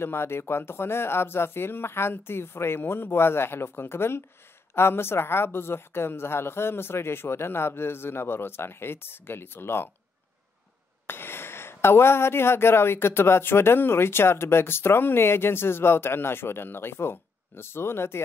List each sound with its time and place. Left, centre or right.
0.0 s speech: left
11.1 s speech: left